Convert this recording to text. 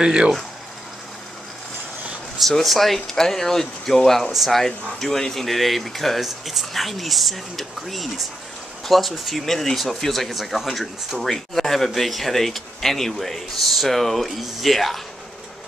You. So it's like, I didn't really go outside, do anything today because it's 97 degrees. Plus with humidity, so it feels like it's like 103. I have a big headache anyway, so yeah.